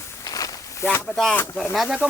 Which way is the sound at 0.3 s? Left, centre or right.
Left.